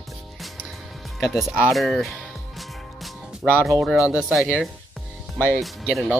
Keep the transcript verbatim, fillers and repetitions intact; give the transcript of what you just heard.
Got this otter rod holder on this side here. Might get another.